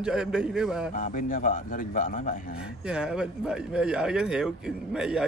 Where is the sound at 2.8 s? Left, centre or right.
Centre.